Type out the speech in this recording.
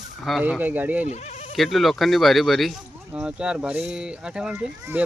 હા. એ કઈ ગાડી આવેલી. કેટલું લોખંડની બારી ભરી? ચાર ભારી 8 mm છે, બે.